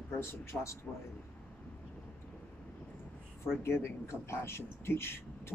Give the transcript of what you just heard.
Person trustworthy, forgiving, compassionate. Teach.